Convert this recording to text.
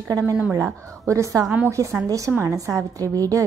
ണമെന്നുമുള്ള ഒരു സാമൂഹ്യ സന്ദേശമാണ് സാവിത്രി വീഡിയോ.